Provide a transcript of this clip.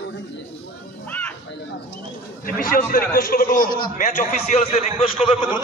অফিসিয়ালসদের request করবো, একটু match অফিসিয়ালসদের request করবো একটু।